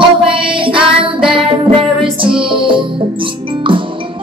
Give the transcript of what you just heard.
O V and then there is two.